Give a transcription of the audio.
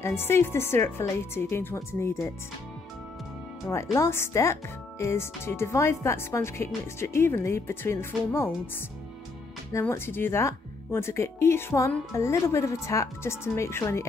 And save this syrup for later, you're going to want to need it. Alright, last step is to divide that sponge cake mixture evenly between the four moulds. Then once you do that, you want to get each one a little bit of a tap just to make sure any